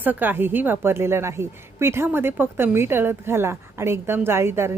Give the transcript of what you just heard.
असं काहीही वापरलेलं नाही. पिठामध्ये फक्त मीठ हळद घाला आणि एकदम जाळीदार.